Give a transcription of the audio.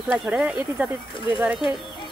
छोडेर यति जति उयो गरेको थिएँ।